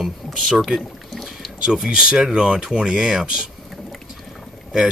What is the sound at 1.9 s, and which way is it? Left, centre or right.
Speech, right.